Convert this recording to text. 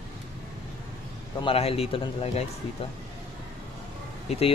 Ito marahil dito lang talaga guys, dito. Dito.